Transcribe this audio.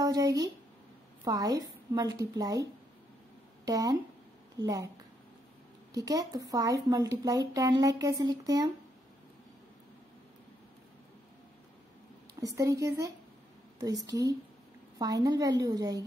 हो जाएगी? 5 मल्टीप्लाई 10 लाख। ठीक है, तो 5 मल्टीप्लाई 10 लाख कैसे लिखते हैं हम? इस तरीके से। तो इसकी फाइनल वैल्यू हो जाएगी।